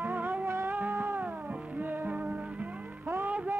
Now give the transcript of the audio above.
ဝဲပြင် ခေါ်စေ။